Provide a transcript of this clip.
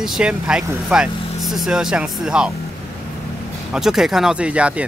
鲜排骨饭42巷4号，就可以看到这一家店。